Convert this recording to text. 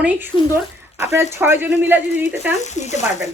অনেক সুন্দর। আপনারা 6 জনে মিলে যদি নিতে চান নিতে পারবেন।